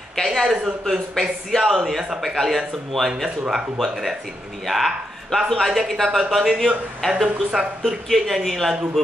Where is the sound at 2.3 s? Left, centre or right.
Centre.